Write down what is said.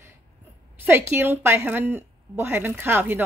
ใส่ขิงลงไปให้มัน บ่ให้มันคาวพี่น้อง